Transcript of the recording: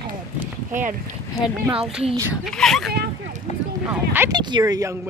Head Maltese. I think you're a young.